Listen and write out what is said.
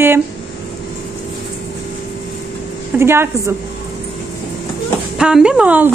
Hadi gel kızım. Pembe mi aldın?